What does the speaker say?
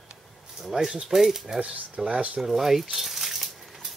The license plate, that's the last of the lights.